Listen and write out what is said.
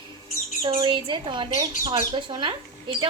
তো এই যে তোমাদের অর্ক সোনা, এটা।